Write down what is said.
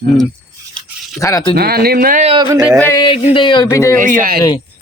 খারা তুই। না নিম নাই, কিন্তু ওই পিঠে ওই আছে।